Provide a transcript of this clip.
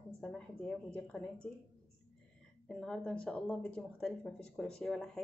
سماح دياب ودي قناتي. النهارده ان شاء الله فيديو مختلف، مفيش كروشيه ولا حاجة.